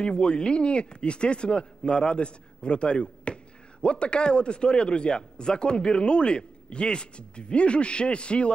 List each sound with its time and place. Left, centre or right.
0.0 s speech: left